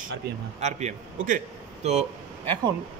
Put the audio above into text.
RPM. RPM. ওকে, তো এখন